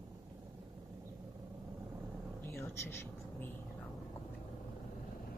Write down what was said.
You're not changing for me, and I'm recording.